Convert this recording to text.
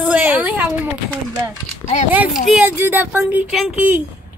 I only have one more coin left. Let's see us do the funky chunky.